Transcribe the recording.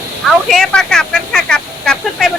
เอาโอเคปากลับกันค่ะกลับขึ้นไปบน